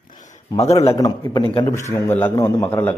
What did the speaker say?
மகர லக்னம் இப்போ நீங்கள் கண்டுபிடிச்சிட்டீங்க, உங்கள் லக்னம் வந்து மகர லக்னம்.